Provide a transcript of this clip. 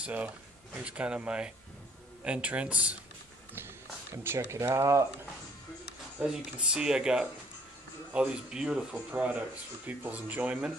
So here's kind of my entrance. Come check it out. As you can see, I got all these beautiful products for people's enjoyment.